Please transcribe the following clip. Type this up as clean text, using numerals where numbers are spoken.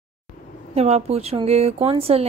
जब आप पूछोगे कौन सा।